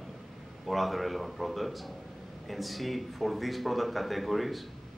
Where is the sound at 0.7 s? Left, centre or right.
Centre.